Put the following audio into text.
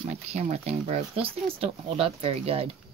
My camera thing broke. Those things don't hold up very good.